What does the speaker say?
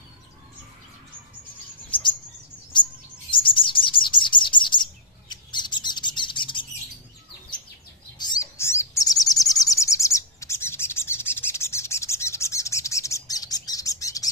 (no speech)